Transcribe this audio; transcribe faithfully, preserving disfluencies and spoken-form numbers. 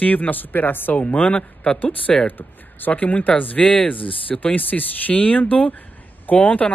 Na superação humana, tá tudo certo. Só que muitas vezes eu estou insistindo contra a